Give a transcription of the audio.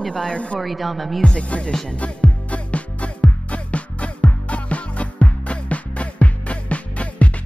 Nivire Koridama Music Production.